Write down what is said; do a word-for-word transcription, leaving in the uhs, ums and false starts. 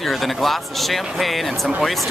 Than a glass of champagne and some oysters.